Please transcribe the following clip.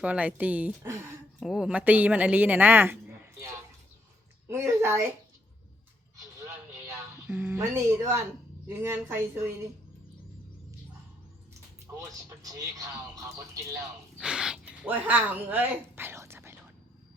ปลาไหลตี โอ้ มาตีมันอีหลีเนี่ยนะ มึงอยู่ไส มานี่ด่วน อยู่เฮือนใครซุยนี่ กูสิไปสีข้าว ข้าวบ่กินแล้ว โอ้ย ห่ามึงเอ้ย ไปโลดจ้ะ ไปโลด